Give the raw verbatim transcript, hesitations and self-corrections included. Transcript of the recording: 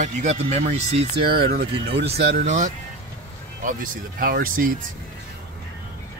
You got the memory seats there. I don't know if you noticed that or not. Obviously the power seats.